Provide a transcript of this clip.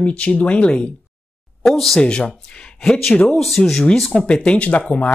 Permitido em lei. Ou seja, retirou-se o juiz competente da comarca.